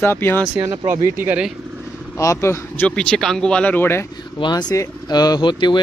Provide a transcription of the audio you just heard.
आप यहाँ से आना प्रोबिटी करें, आप जो पीछे कांगू वाला रोड है वहाँ से होते हुए।